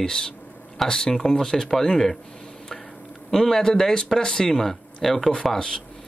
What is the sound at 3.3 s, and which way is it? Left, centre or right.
Speech, centre.